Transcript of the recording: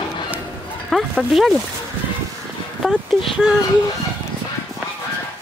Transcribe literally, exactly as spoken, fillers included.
А, побежали? Побежали.